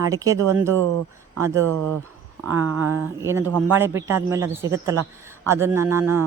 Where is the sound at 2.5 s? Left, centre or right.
Right.